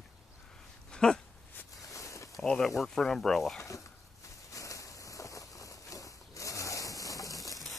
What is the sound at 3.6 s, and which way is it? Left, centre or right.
Speech, left.